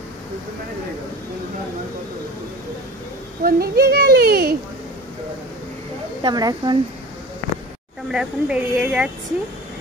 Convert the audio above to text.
কোন দিক দিয়ে গেলি? তো আমরা এখন বেরিয়ে যাচ্ছি।